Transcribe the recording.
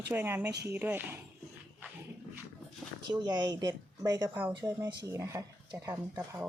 ช่วยงานแม่ชีด้วย คิวใหญ่เด็ดใบกะเพราช่วยแม่ชีนะคะ จะทำกะเพรา